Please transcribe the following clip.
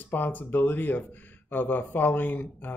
Responsibility of following